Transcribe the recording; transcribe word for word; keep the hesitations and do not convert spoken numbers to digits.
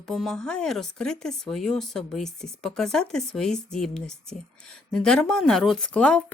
Допомагає розкрити свою особистість, показати свої здібності. Недарма народ склав.